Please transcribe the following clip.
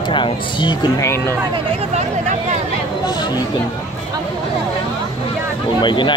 Hàng second hand thôi. Second. Ôi, mấy cái này.